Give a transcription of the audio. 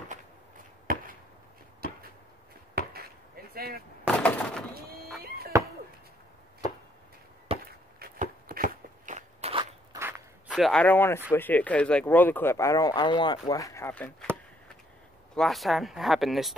Insane. So I don't want to squish it because, like, roll the clip. I don't want what happened last time happened this